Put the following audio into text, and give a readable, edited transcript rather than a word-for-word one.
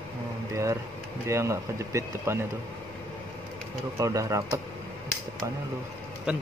Nah, biar dia nggak kejepit depannya tuh. Baru kalau udah rapet depannya lu.